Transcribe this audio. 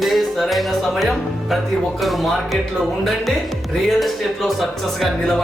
ఇదే సరైన సమయం. ప్రతి ఒక్కరు మార్కెట్లో ఉండండి, రియల్ ఎస్టేట్లో సక్సెస్గా నిలవండి.